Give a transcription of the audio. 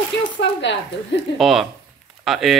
Pouquinho salgado. Ó,